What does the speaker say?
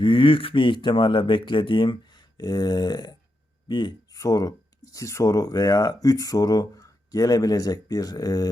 Büyük bir ihtimalle beklediğim bir soru, iki soru veya üç soru gelebilecek bir